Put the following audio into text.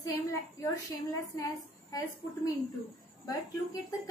Your shamelessness has put me into. But look at the